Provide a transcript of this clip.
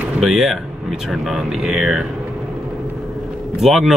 But yeah, let me turn on the air. Vlog